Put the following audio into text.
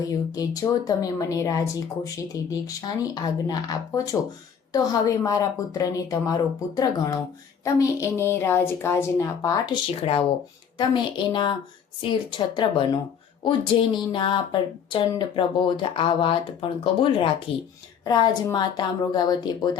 કહ્યું કે જો તમે મને રાજી ખુશીથી દીક્ષાની આજ્ઞા આપો છો તો હવે મારા પુત્રને તમારો પુત્ર ગણો. તમે એને રાજકાજના પાઠ શીખડાવો. તમે એના શિર છત્ર બનો. ઉજ્જૈનીના પ્રચંડ પ્રબોધ આ વાત પણ કબૂલ રાખી. રાજમાતા મૃગાવતીએ પોતાના